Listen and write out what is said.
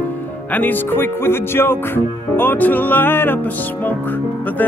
And he's quick with a joke or to light up a smoke, but